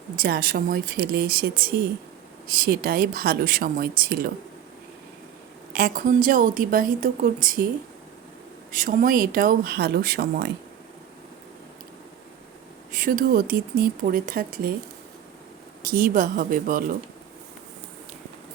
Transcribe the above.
যা সময় ফেলে এসেছি সেটাই ভালো সময় ছিল। এখন যা অতিবাহিত করছি সময়, এটাও ভালো সময়। শুধু অতীত নিয়ে পড়ে থাকলে কী বা হবে বলো?